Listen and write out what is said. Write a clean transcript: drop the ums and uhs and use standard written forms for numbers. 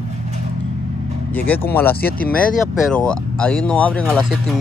Llegué como a las 7:30, pero ahí no abren a las siete y